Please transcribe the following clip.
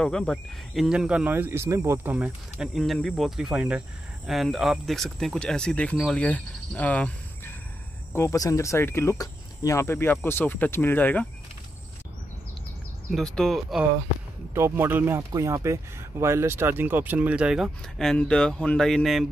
होगा, but engine का noise इसमें बहुत कम है एंड इंजन भी बहुत रिफाइंड है। एंड आप देख सकते हैं कुछ ऐसी देखने वाली है को पैसेंजर साइड की लुक। यहाँ पे भी आपको सॉफ्ट टच मिल जाएगा। दोस्तों टॉप मॉडल में आपको यहाँ पे वायरलेस चार्जिंग का ऑप्शन मिल जाएगा एंड हुंडई ने।